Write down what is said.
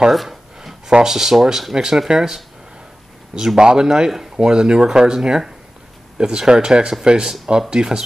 Harp. Frostosaurus makes an appearance. Zubaba Knight, one of the newer cards in here. If this card attacks a face-up defense